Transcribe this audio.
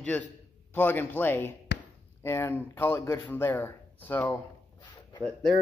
Just plug and play and call it good from there. So, but there.